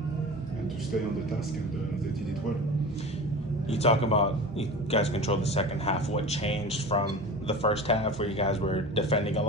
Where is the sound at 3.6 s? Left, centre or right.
Centre.